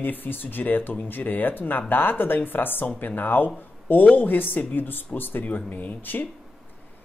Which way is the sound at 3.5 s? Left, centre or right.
Left.